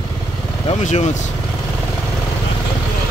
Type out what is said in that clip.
Tamo juntos.